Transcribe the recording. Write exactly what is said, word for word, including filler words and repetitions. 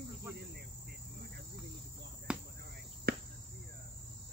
Get in there, bitch. Like, I really need to block that. I'm like, all right.